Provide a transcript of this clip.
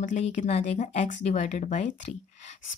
मतलब ये कितना आ जाएगा x divided by 3।